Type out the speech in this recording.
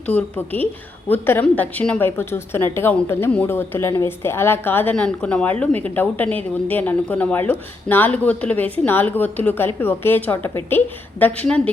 తూర్పుకి, ఉత్తరం, దక్షిణం వైపు చూస్తున్నట్టుగా ఉంటుంది 3 ఒత్తులను వేస్తే. అలా కాదని అనుకున్న వాళ్ళు, మీకు డౌట్ అనేది ఉంది అని అనుకున్న వాళ్ళు 4 ఒత్తులు వేసి 4 ఒత్తులు కలిపి ఒకే చోట పెట్టి దక్షిణం.